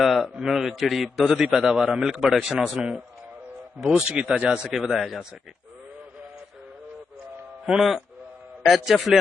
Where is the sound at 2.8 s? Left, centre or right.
Centre.